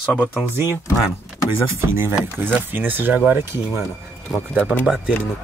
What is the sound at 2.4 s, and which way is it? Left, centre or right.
Speech, right.